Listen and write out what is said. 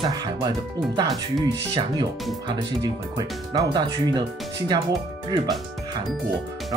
在海外的五大区域享有5%的现金回馈。哪五大区域呢？新加坡、日本、韩国，然